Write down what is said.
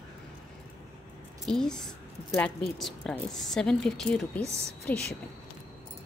ఈ black beads price 750 rupees, free shipping.